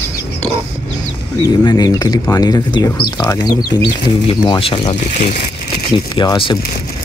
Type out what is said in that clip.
ये मैंने इनके लिए पानी रख दिया, खुद आ जाएंगे पीने के लिए। ये माशाल्लाह देखे कितनी प्यास से।